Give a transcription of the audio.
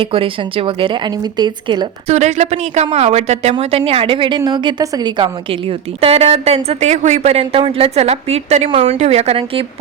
डेकोरेशनचे वगैरे, आणि मी तेच केलं. सूरजला पण ही कामं आवडतात, त्यामुळे त्यांनी आडेवेडे न घेता सगळी कामं केली होती. तर त्यांचं ते होईपर्यंत म्हटलं चला पीठ तरी मळून ठेवूया, कारण की.